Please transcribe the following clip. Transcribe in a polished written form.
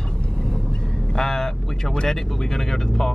Which I would edit, but we're going to go to the park.